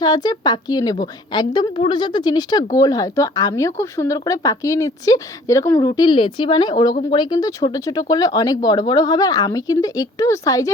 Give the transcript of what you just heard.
সাহায্যে পাকিয়ে নেব, একদম পুরো যাতে জিনিসটা গোল হয়। তো আমিও খুব সুন্দর করে পাকিয়ে নিচ্ছি, যেরকম রুটির লেচি বানাই ওরকম করে কিন্তু ছোট ছোট করলে অনেক বড় বড় হবে। আর আমি কিন্তু একটু সাইজে।